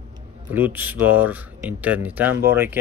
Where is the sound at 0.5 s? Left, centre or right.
Centre.